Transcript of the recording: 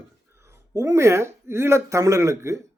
உண்மையை ஈழத்தமிழர்களுக்கு.